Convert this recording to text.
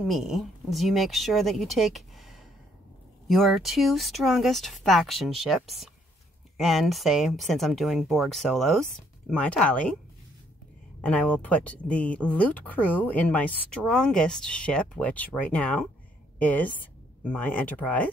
Me is you make sure that you take your two strongest faction ships and say, since I'm doing Borg solos, my Tali, and I will put the loot crew in my strongest ship, which right now is my Enterprise.